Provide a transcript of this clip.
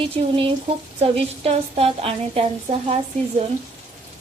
चिवणी खूप चविष्ट असतात आणि त्यांचा हा सीझन.